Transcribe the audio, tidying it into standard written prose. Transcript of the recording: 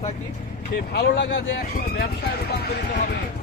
থাকি। সেই ভালো লাগা যে একসময় ব্যবসায় রূপান্তরিত হবে।